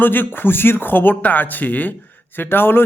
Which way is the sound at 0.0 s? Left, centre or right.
Left.